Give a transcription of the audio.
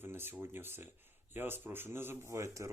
На сьогодні все. Я вас прошу, не забувайте.